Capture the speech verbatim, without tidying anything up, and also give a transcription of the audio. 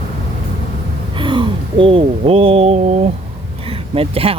โอ้โห แม่เจ้า